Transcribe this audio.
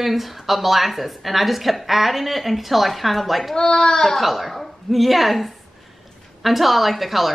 Of molasses, and I just kept adding it until I kind of liked the color. Yes, until I liked the color.